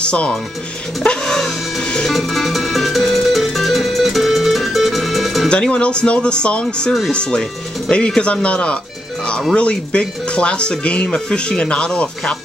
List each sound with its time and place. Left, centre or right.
0.0 s speech: left
1.0 s music: centre
2.0 s music: centre
5.5 s speech: left